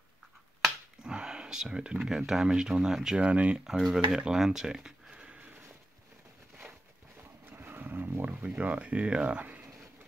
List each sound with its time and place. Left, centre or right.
1.0 s speech: centre
3.2 s speech: right
3.5 s speech: centre
7.4 s vehicle: right
8.3 s speech: right